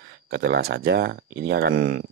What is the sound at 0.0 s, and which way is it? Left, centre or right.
Speech, right.